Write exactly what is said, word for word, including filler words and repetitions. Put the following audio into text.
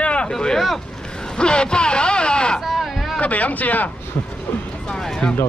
五百了啦，阁袂晓食。听到。